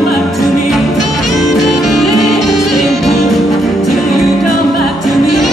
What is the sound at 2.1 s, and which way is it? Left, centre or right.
Music, left.